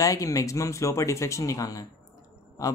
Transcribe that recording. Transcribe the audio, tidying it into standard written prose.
है कि maximum slope और डिफ्लेक्शन निकालना है। अब।